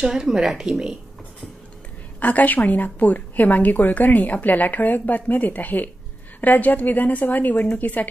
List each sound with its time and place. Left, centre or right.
0.0 s speech: centre
2.1 s a woman's voice: left